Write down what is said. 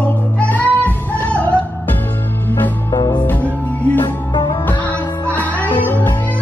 Open any door. It's good to you. I spy you.